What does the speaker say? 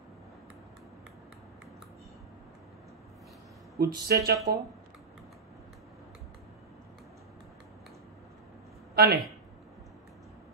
ઉત્સેચકો અને